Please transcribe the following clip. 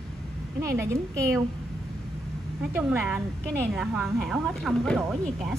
Cái này là dính keo. Nói chung là cái này là hoàn hảo hết, không có lỗi gì cả.